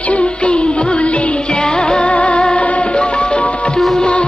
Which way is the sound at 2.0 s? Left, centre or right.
Left.